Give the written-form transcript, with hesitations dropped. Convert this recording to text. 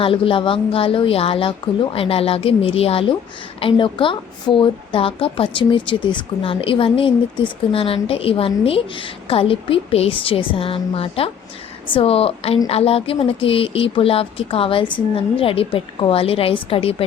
4 లవంగాలు, యాలకులు అండ్ అలాగే మిరియాలు అండ్ ఒక 4 దాకా పచ్చిమిర్చి తీసుకున్నాను. ఇవన్నీ ఎందుకు తీసుకున్నానంటే ఇవన్నీ కలిపి పేస్ట్ చేశాను అనమాట. సో అండ్ అలాగే మనకి ఈ పులావ్కి కావాల్సిందన్నీ రెడీ పెట్టుకోవాలి. రైస్ కడిగి.